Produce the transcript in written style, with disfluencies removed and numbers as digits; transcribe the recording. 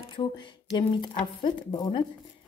የሚጣፍጥ በእውነት።